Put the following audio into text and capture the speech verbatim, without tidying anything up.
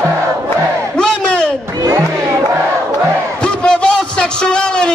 Women! People of all sexualities!